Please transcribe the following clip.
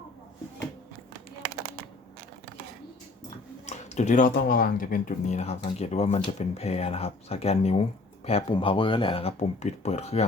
จุดที่เราต้องระวังจะเป็นจุดนี้นะครับ สังเกตดูว่ามันจะเป็นแพรนะครับ สแกนนิ้วแพรปุ่ม power แหละนะครับ ปุ่มปิดเปิดเครื่อง